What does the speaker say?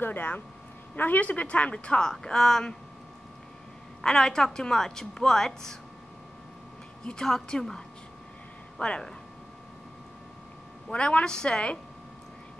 Go down. You know, here's a good time to talk. I know I talk too much, but you talk too much. Whatever. What I want to say